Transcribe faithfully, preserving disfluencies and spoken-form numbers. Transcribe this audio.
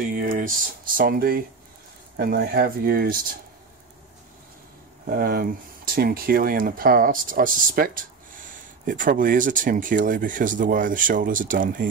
Use Sondhi, and they have used um, Tim Keeley in the past. I suspect it probably is a Tim Keeley because of the way the shoulders are done here.